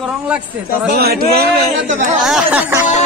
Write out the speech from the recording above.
রং লাগছে।